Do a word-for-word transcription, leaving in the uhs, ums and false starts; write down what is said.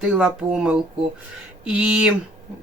Помилку. І.